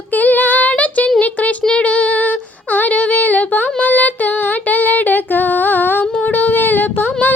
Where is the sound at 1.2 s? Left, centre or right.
Left.